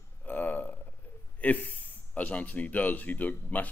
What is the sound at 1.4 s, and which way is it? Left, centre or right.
A man's voice, left.